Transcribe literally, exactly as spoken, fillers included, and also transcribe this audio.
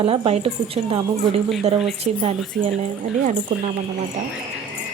అలా బయట కూర్చుందాము గుడి ముందర వచ్చిన దానికి అని అనుకున్నాం అన్నమాట.